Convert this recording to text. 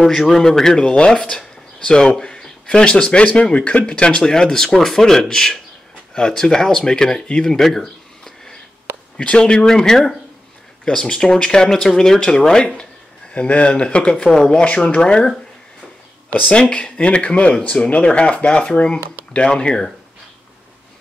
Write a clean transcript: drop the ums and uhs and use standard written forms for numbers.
Storage room over here to the left. So finish this basement, we could potentially add the square footage to the house, making it even bigger. Utility room here. Got some storage cabinets over there to the right, and then hook up for our washer and dryer, a sink, and a commode. So another half bathroom down here.